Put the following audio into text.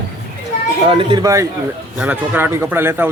હા નીતિનભાઈ, નાના છોકરા હાટુ કપડાં લેતા.